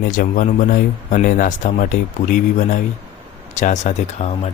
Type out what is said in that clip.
જમવાનું બનાવ્યું અને નાસ્તા માટે પૂરી બી બનાવી ચા સાથે ખાવા માટે.